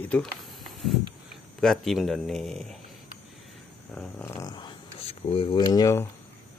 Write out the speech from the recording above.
Tu perhati bendo ni. Sekure-kurenyo.